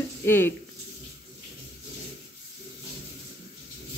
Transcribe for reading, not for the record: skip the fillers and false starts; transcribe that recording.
एक।